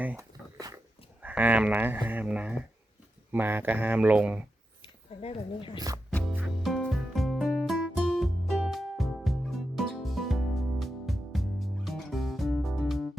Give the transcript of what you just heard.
ห้ามนะ ห้ามนะ มาก็ห้ามลง อยากได้แบบนี้ค่ะ